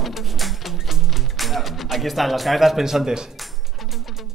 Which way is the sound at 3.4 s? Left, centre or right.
Centre.